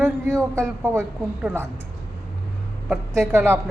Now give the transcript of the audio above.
चिरंजीव कल्प वैकुंठनाथ. प्रत्येकाला आपल्या.